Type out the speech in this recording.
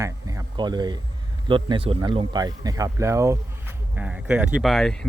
นะครับ ก็เลย ลดในส่วนนั้นลงไปนะครับ แล้ว เคยอธิบาย